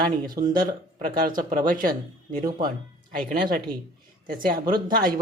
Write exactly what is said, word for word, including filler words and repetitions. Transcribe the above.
आणि सुंदर प्रकारचं प्रवचन निरूपण ऐकण्यासाठी त्याचे वृद्ध आई.